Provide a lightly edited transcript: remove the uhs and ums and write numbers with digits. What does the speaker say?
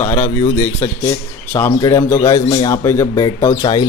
सारा व्यू देख सकते हैं। शाम के टाइम तो गाइस मैं यहाँ पे जब बैठता हूँ चाय।